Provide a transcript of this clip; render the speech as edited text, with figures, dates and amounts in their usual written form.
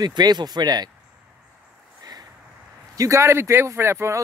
Be grateful for that. You gotta be grateful for that, bro.